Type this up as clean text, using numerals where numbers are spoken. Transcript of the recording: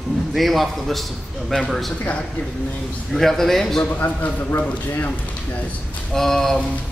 Name off the list of members. I think I can give you the names. You have the names? Of the Rebel Jam guys.